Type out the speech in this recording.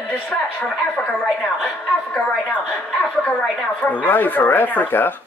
Dispatch from Africa right now. Africa right now. Africa right now. From Hooray for Africa.